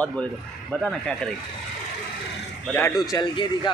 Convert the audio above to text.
बहुत बोले तो बता ना क्या करेगी। जाटू चल के दिखा।